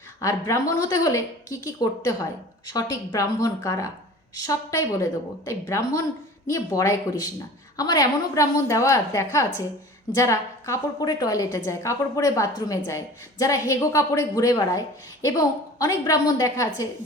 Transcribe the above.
আর ব্রাহ্মণ হতে হলে কি কি করতে হয়, সঠিক ব্রাহ্মণ কারা, সবটাই বলে দেবো। তাই ব্রাহ্মণ নিয়ে বড়াই করিস না। আমার এমনও ব্রাহ্মণ দেখা আছে যারা কাপড় পরে টয়লেটে যায়, কাপড় পরে বাথরুমে যায়, যারা হেগো কাপড়ে ঘুরে বেড়ায়, এবং অনেক ব্রাহ্মণ দেখা আছে।